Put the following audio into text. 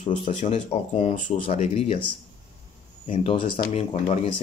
frustraciones o con sus alegrías. Entonces también cuando alguien se